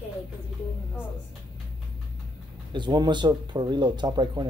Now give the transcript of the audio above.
Okay, because you're doing the muscles. It's one muscle per reload, top right corner.